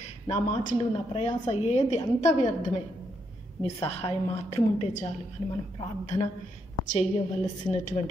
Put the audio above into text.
నా మాటలు, నా ప్రయాస ఏది అంతా వ్యర్థమే, మీ సహాయం మాత్రం ఉంటే చాలు అని మనం ప్రార్థన చేయవలసినటువంటి.